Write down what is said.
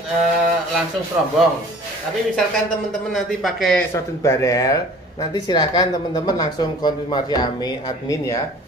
Langsung serombong. Tapi misalkan teman-teman nanti pakai sorten barel, nanti silahkan teman-teman langsung konfirmasi admin ya.